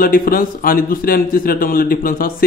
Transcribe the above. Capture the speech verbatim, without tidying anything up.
Difference आणि दुसऱ्या आणि तिसऱ्या टर्मला डिफरन्स हा.